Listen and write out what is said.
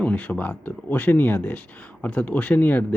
1972। Oceania দেশ, অর্থাৎ ওশেনিয়ার।